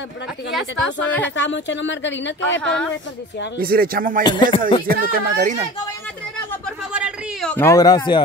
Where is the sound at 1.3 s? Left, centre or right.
Left.